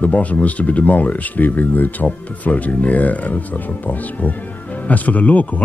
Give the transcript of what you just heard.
The bottom was to be demolished, leaving the top floating in the air, if that were possible. As for the Lawcourt,